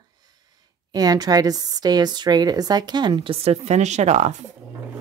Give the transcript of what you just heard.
And try to stay as straight as I can just to finish it off.